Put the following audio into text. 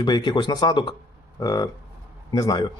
Би якихось насадок, не знаю.